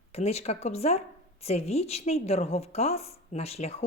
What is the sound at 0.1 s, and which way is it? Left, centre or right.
A woman's voice, left.